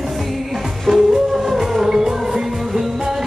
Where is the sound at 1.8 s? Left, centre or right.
Centre.